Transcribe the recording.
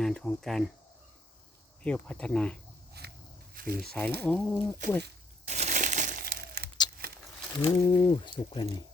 งานของการ เที่ยวพัฒนา ถึงสายแล้วโอ้กล้วย โอ้สุกแล้วนี่